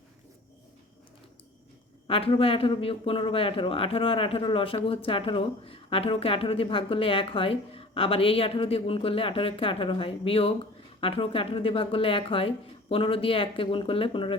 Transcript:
18 by 18 বিয়োগ 15 by 18। 18 আর 18 লসাগু হচ্ছে 18। 18কে 18 দিয়ে ভাগ করলে 1 হয়, আবার এই 18 দিয়ে গুণ করলে 18 একে 18 হয়, বিয়োগ 18কে 18 দিয়ে ভাগ করলে 1 হয়, 15 দিয়ে 1কে গুণ করলে 15।